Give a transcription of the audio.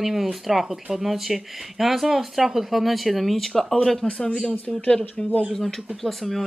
Imaju strah od hladnoće. Ja sam strah od hladnoće za Mićka, ali rekla sam, vidjeli ste u jučerašnjem vlogu, znači kupila sam joj.